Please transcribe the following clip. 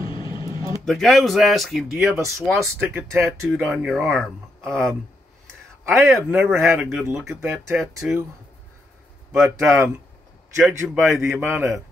The guy was asking, do you have a swastika tattooed on your arm? I have never had a good look at that tattoo, but judging by the amount of